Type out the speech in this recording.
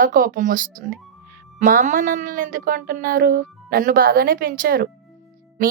కోపం వస్తుంది. మా అమ్మ నాన్నల్ని ఎందుకు అంటున్నారు? నన్ను బాగానే పెంచారు. మీ